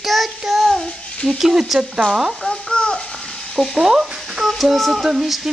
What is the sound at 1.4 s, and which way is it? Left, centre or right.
Speech, centre.